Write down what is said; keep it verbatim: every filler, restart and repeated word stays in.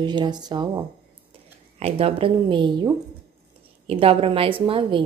Girassol, ó. Aí dobra no meio e dobra mais uma vez.